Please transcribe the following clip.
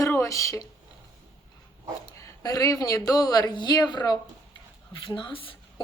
Гроші. Гривні, долар, євро. В нас.